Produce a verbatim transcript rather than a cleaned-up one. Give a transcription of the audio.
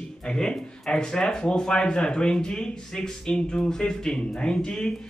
Again, except four fives are twenty, six into fifteen, ninety.